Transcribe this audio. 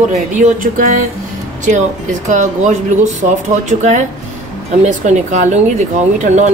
Ready हो चुका है, इसका गोश्त बिल्कुल सॉफ्ट हो चुका है। अब मैं इसको निकालूंगी, दिखाऊंगी ठंडा होने।